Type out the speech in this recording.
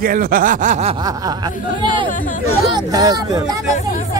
Este.